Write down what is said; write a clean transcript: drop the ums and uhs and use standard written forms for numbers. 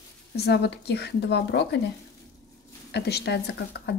За вот таких два брокколи, это считается как